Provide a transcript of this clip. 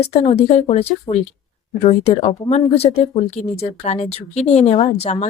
স্থান অধিকার করেছে ফুলকি। রোহিতের অপমান ঘোচাতে ফুলকি নিজের প্রাণের ঝুঁকি নিয়ে নেওয়া জামাল।